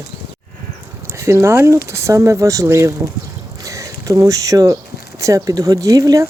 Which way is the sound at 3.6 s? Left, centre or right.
Right.